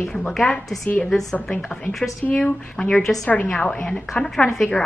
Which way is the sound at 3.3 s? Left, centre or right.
Left.